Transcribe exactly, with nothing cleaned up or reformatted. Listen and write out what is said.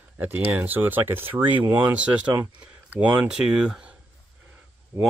at the end. So it's like a three one system. One, two, one.